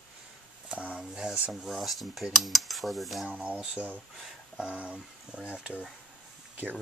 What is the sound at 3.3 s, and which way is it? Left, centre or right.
Speech, right.